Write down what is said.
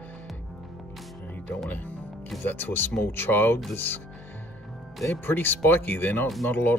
You don't want to give that to a small child. They're pretty spiky. They're not a lot